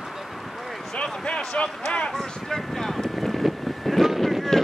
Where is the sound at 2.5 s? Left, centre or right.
Centre.